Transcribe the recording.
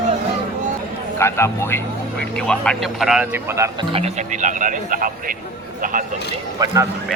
कांदा पोहे, उपीट किंवा अन्य फराळाचे पदार्थ खाण्यासाठी लागणारे 6 प्लेट, 6 चमचे 50 रुपये.